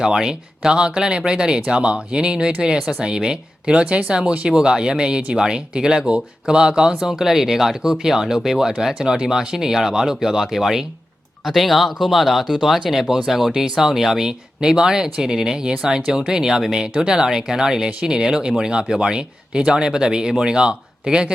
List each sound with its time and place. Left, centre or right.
0.0 s speech: centre